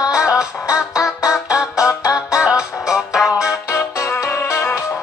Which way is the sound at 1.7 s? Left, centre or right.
Left.